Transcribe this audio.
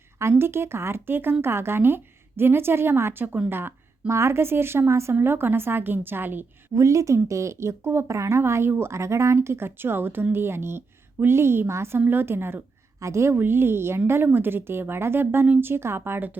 అందుకే కార్తీకం కాగానే దినచర్య మార్చకుండా మార్గశీర్ష మాసంలో కొనసాగించాలి. ఉల్లి తింటే ఎక్కువ ప్రాణవాయువు అరగడానికి ఖర్చు అవుతుంది అని ఉల్లి ఈ మాసంలో తినరు. అదే ఉల్లి ఎండలు ముదిరితే వడదెబ్బ నుంచి కాపాడుతుంది.